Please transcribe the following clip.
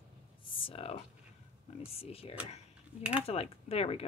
So let me see here. You have to like, there we go.